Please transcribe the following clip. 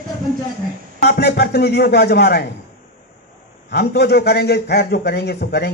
पंचायत है, अपने प्रतिनिधियों को आजमा रहे हैं। हम तो जो करेंगे, खैर जो करेंगे सो करेंगे।